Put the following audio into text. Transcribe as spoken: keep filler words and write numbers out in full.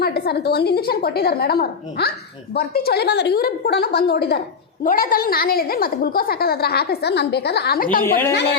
ಮಾಡಿ ಸರ್ ಅಂತ ಒಂದು ಇಂಜೆಕ್ಷನ್ ಕೊಟ್ಟಿದ್ದಾರೆ ಮೇಡಮ್ ಅವರು. ಹಾಂ, ಬರ್ತಿ ಚಳಿ ಬಂದ್ರೆ ಇವರು ಕೂಡ ಬಂದು ನೋಡಿದ್ದಾರೆ. ನೋಡೋದ್ರಲ್ಲಿ ನಾನು ಹೇಳಿದ್ದೆ, ಮತ್ತೆ ಗ್ಲುಕೋಸ್ ಹಾಕೋದಾದ್ರೆ ಹಾಕಿ ಸರ್, ನಾನು ಬೇಕಾದ್ರೆ ಆಮೇಲೆ ತಂದು ಕೊಡ್ತೀನಿ. ನಾನು.